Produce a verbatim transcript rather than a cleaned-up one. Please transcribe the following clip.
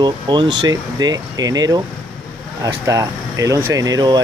once de enero. Hasta el once de enero.